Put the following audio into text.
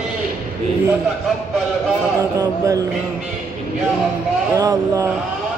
فتقبلها யா அல்லாஹ்.